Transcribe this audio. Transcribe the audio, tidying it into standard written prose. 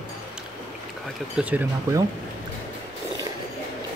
가격도 저렴하고요.